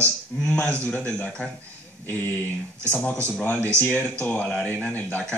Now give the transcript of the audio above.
Más duras del Dakar. Estamos acostumbrados al desierto, a la arena en el Dakar.